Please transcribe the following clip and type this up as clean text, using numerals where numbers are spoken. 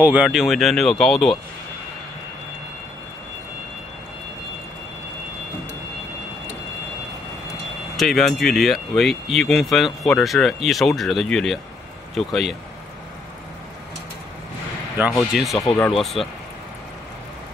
后边定位针这个高度，这边距离为1公分或者是一手指的距离就可以，然后紧死后边螺丝。